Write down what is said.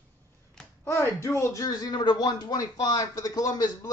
All right, dual jersey number to 125 for the Columbus Blue.